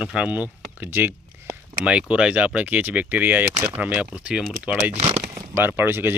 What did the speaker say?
ફાર્મનું કે જે માઇકોરાઇઝા આપણે કહીએ છીએ બેક્ટેરિયા, અક્ષર ફાર્મે આ પૃથ્વી અમૃતવાળા જ બહાર પાડ્યું છે કે જે.